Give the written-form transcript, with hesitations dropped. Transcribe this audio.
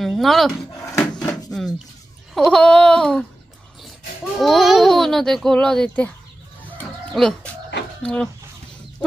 Nó luôn. Ô ô, nó để cô lo đi tiệt. Ừ.